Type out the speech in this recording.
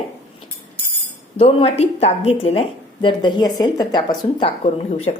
2 वाटी ताक घेतलेलं आहे. जर दही असेल तर त्यापासून ताक करून घेऊ शकता.